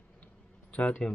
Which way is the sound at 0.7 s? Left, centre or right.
Left.